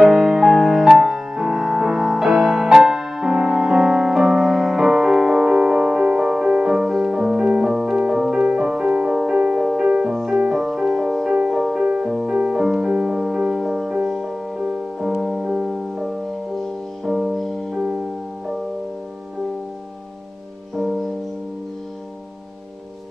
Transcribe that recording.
(no speech)